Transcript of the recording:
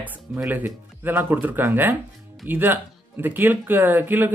மெழுகு இதெல்லாம் கொடுத்துருக்காங்க. இதை இந்த கீழே.